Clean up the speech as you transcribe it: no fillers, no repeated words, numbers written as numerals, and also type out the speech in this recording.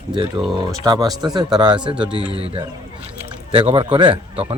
যেহেতু স্টাফ আসতেছে, তারা আছে, যদি টেক ওভার করে তখন।